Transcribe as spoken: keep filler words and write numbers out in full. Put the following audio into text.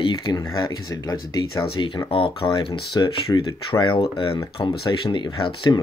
You can have, you can see loads of details here. You can archive and search through the trail and the conversation that you've had, similar.